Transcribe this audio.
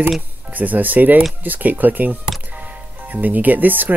Because there's no CD, just keep clicking, and then you get this screen.